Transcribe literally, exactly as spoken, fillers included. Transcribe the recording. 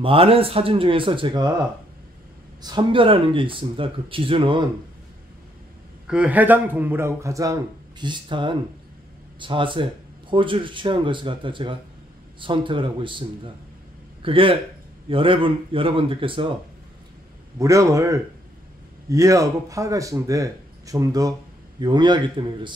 많은 사진 중에서 제가 선별하는 게 있습니다. 그 기준은 그 해당 동물하고 가장 비슷한 자세, 포즈를 취한 것을 갖다 제가 선택을 하고 있습니다. 그게 여러분, 여러분들께서 무령을 이해하고 파악하시는데 좀 더 용이하기 때문에 그렇습니다.